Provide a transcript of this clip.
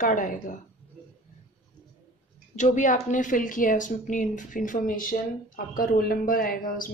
Card आएगा। जो भी आपने फिल किया है उसमें अपनी इंफॉर्मेशन, आपका रोल नंबर आएगा उसमें।